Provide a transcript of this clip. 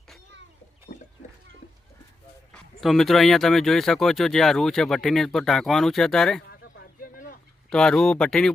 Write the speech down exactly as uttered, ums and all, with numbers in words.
તો મિત્રો, અહીંયા તમે જોઈ શકો છો જે આ રૂ છે ભઠ્ઠીની ઉપર ઢાંકવાનું છે અત્યારે. તો આ રૂ ભઠ્ઠીની.